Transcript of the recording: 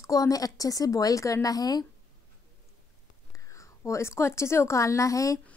इसको हमें अच्छे से बॉईल करना है और इसको अच्छे से उकालना है।